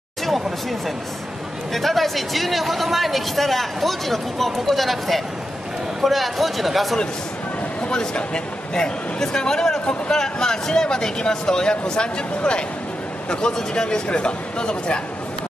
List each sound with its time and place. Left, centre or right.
0.3 s speech: centre
7.9 s a man's voice: centre